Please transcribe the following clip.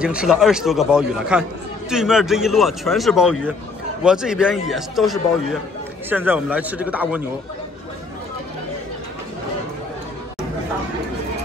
经吃了20多个鲍鱼了，看对面这一摞全是鲍鱼，我这边也都是鲍鱼。现在我们来吃这个大蜗牛。